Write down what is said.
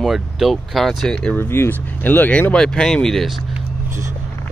More dope content and reviews. And look, ain't nobody paying me this. Just